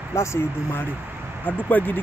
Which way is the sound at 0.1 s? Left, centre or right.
Left.